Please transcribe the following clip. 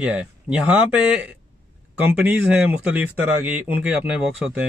क्या है, यहाँ पे कंपनीज हैं मुख्तलिफ तरह की, उनके अपने बॉक्स होते हैं।